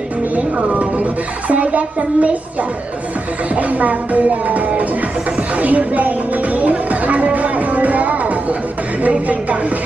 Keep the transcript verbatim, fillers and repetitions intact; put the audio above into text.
Me home. So I got some mischief in my blood. You blame me, I don't got no love. They think I'm